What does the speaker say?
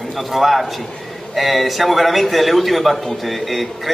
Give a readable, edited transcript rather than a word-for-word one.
Venuto a trovarci. Siamo veramente alle ultime battute e credo.